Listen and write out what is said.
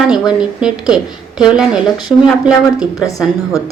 व नीटनेटके ठेवल्याने लक्ष्मी आपल्यावरती प्रसन्न होते.